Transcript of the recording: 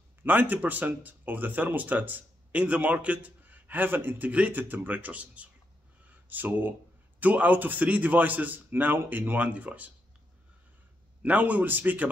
90% of the thermostats in the market have an integrated temperature sensor. So 2 out of 3 devices now in one device. Now we will speak